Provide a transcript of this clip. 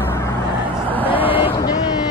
That's the day today.